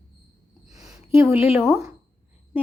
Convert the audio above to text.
ఈ ఉల్లిలో.